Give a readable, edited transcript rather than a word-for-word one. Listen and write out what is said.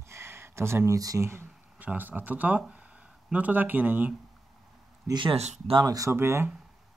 Ta zemnící část. A toto? No to taky není. Když je dáme k sobě,